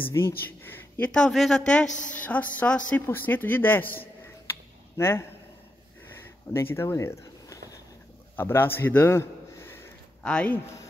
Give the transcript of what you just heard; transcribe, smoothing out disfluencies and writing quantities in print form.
20 e talvez até só 100% de 10, né? O dentinho tá bonito. Abraço, Ridan. Aí,